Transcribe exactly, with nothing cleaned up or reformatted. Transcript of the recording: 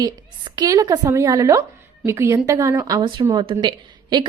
కీలక సమయాలలో మీకు ఎంతగానో అవసరం అవుతుంది. ఇక.